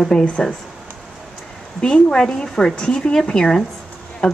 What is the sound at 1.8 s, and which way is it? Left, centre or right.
A woman's voice, centre.